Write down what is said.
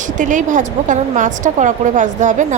তেলেই ভাজবো, কারণ মাছটা কড়া করে ভাজতে হবে, না।